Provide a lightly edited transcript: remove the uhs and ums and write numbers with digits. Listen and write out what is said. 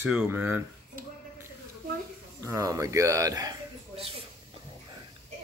Too, man. Oh my God.